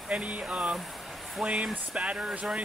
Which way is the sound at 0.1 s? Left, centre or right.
Right.